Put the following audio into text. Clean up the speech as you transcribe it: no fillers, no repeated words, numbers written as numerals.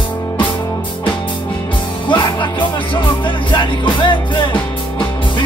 Guarda come sono telegenico mentre mi